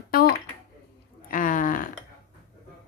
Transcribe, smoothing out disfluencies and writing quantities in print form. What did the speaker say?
โต๊ะ